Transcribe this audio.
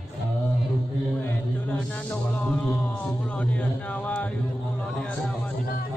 Oke, Dolanan ulo.